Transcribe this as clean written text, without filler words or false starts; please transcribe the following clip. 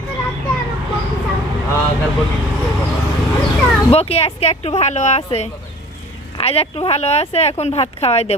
বকি আজকে একটু ভালো আছে, আজ একটু ভালো আছে, এখন ভাত খাওয়াই দেব।